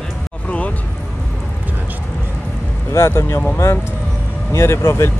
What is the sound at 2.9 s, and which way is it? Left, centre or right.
Speech, left.